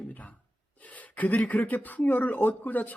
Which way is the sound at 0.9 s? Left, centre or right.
Left.